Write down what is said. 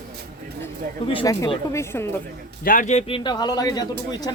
খুবই সুন্দর। খুবই সুন্দর। যার যে প্রিন্টটা ভালো লাগে, যতটুকু ইচ্ছা।